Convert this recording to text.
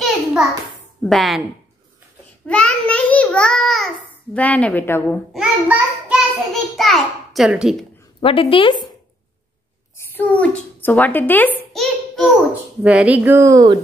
Is bus. Van. Van नहीं, बस। Van है बेटा वो। नहीं, बस कैसे दिखता है? चलो ठीक। What is this? Shoes. So what is this? It shoes. Very good.